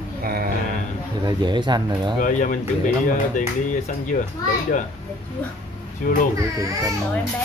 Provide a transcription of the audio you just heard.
À. Thì là dễ sanh rồi đó. Rồi giờ mình chuẩn bị tiền đi sanh chưa? Đủ chưa? Chưa luôn. Đủ tiền sanh. Em bé.